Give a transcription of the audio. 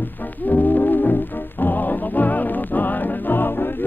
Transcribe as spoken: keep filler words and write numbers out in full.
Ooh, all the world knows I'm in love with you.